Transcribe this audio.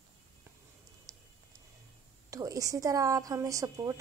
तो इसी तरह आप हमें सपोर्ट।